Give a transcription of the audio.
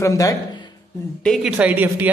From that, take its IDFT